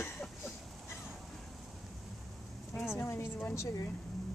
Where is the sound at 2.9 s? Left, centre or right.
Left.